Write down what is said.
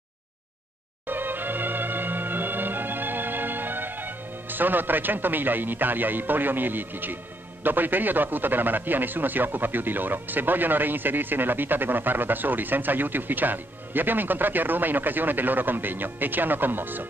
Sono 300.000 in Italia i poliomielitici. Dopo il periodo acuto della malattia nessuno si occupa più di loro. Se vogliono reinserirsi nella vita devono farlo da soli, senza aiuti ufficiali. Li abbiamo incontrati a Roma in occasione del loro convegno e ci hanno commosso.